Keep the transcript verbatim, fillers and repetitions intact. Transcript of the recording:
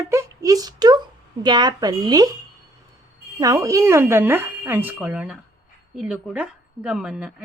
ಮತ್ತು ಇಷ್ಟು ಗ್ಯಾಪಲ್ಲಿ ನಾವು ಇನ್ನೊಂದನ್ನು ಅಂಟಿಸ್ಕೊಳ್ಳೋಣ. ಇಲ್ಲೂ ಕೂಡ ಗಮ್ಮನ್ನು.